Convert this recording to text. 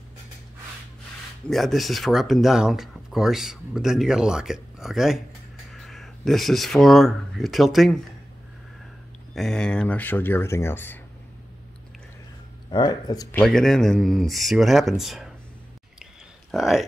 Yeah, this is for up and down, of course, but then you got to lock it, okay? This is for your tilting, and I've showed you everything else. All right, let's plug it in and see what happens. All right.